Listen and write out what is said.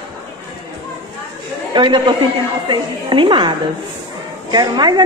Eu ainda estou sentindo vocês desanimadas. Quero mais.